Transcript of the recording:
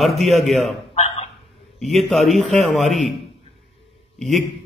दिया गया। ये तारीख है हमारी, ये।